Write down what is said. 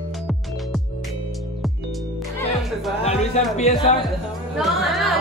La Luisa empieza. No.